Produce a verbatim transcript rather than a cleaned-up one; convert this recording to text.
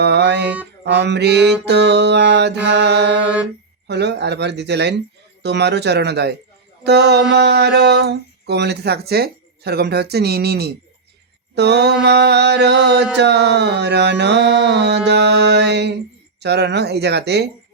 অমৃত আধার হলো। তারপরে দ্বিতীয় লাইন, তোমারও চরণোদয়, তোমারও কোমলিতে থাকছে, সরগমটা হচ্ছে নি নি নি, তোমারও চরণোদয়, চরণ এই জায়গাতে।